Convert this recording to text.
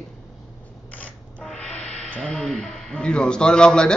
Johnny Lee. You don't start it off like that.